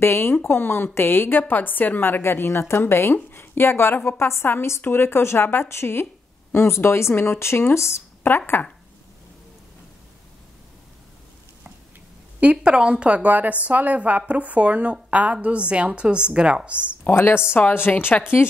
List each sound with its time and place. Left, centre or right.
0.0 s speech: left
4.2 s speech: left
4.8 s a woman's voice: left
7.7 s speech: left
8.2 s speech: left
12.4 s a woman's voice: right
17.1 s speech: left